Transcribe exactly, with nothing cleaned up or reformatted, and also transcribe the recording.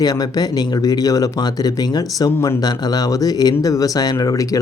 அமைப்பை நீங்கள் வீடியோவில் பார்த்துருப்பீங்க. செம்மண் தான், அதாவது எந்த விவசாய நடவடிக்கை.